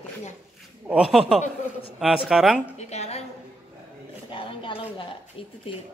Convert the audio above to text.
Oh, nah, sekarang? Sekarang kalau nggak itu di.